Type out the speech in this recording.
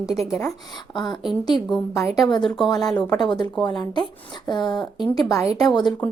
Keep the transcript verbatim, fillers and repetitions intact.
ఇంటి దగ్గర ఇంటి బయట వదులుకోవాలా లోపల వదులుకోవాలంటే ఇంటి బయట వదులుకుంటే.